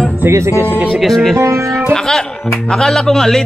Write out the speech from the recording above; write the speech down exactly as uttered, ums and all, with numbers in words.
Sige, sige, sige, sige, sige. Aka akala ko nga late.